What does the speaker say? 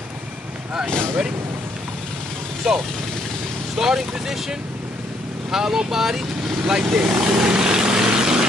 All right, y'all ready? So, starting position, hollow body, like this.